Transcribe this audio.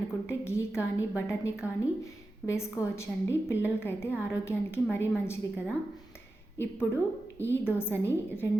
అనుకుంటే గీ కానీ బటర్ని కానీ వేసుకోవచ్చండి. పిల్లలకైతే ఆరోగ్యానికి మరీ మంచిది కదా. ఇప్పుడు ఈ దోశని రెండు